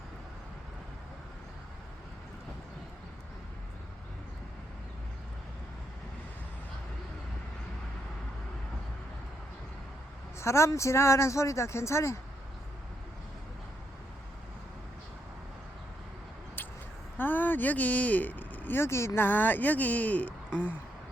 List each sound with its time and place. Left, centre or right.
10.4 s speech: left
16.6 s a sound: left
17.2 s speech: left